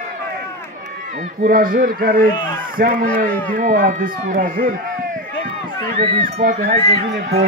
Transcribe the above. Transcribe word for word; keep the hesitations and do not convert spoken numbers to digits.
Încurajări care seamănă din nou a descurajări. Strigă din spate, hai că vine poliția.